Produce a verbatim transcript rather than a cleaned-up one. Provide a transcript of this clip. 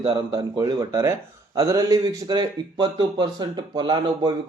ಅಂತ ಅನ್ಕೊಳ್ಳಿ. ಒಟ್ಟಾರೆ ಅದರಲ್ಲಿ ವೀಕ್ಷಕರೇ, ಇಪ್ಪತ್ತು ಪರ್ಸೆಂಟ್ ಫಲಾನುಭವಿ.